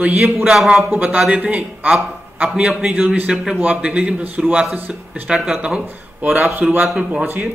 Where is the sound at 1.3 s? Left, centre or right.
Right.